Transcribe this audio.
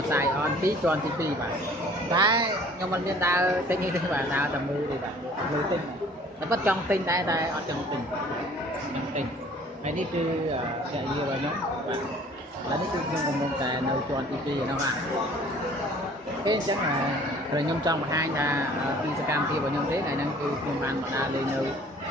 ផ្សារអន2ជាន់ទី2បាទតែខ្ញុំមិនមានដើរទិញអីទេបាទដើរតែមើលទេបាទមើលទិញតែពិតចង់ទិញដែរតែអត់ចង់ទិញចង់ទិញហើយនេះគឺភរិយារបស់ខ្ញុំបាទឥឡូវនេះគឺខ្ញុំកំពុងតែនៅជាន់ទី2ឯនោះបាទទេអញ្ចឹងត្រូវខ្ញុំចង់បង្ហាញថាពីសកម្មភាពរបស់ខ្ញុំទេថ្ងៃហ្នឹងគឺខ្ញុំបានមកដើរលេងនៅ។